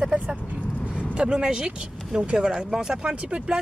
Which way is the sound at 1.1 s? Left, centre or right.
Right.